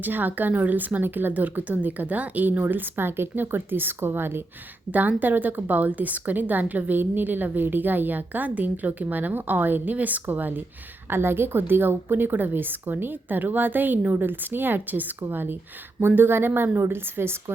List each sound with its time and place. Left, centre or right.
0.0 s a woman's voice: right
4.9 s a woman's voice: right
11.1 s a woman's voice: right